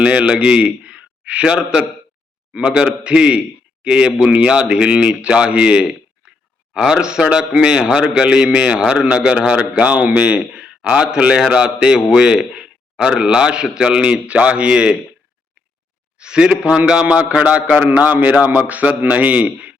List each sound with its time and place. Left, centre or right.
0.0 s a man's voice: right
4.3 s a man's voice: right
16.1 s a man's voice: centre; by 19.7 s right